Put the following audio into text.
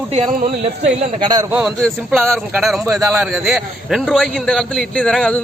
விட்டு இறங்கணும்னு லெஃப்ட் சைடில் அந்த கடை இருக்கும். வந்து சிம்பிளாக தான் இருக்கும் கடை, ரொம்ப இதெல்லாம் இருக்காது. 2 ரூபாய்க்கு இந்த காலத்தில் இட்லி தராங்க. அதுவும்.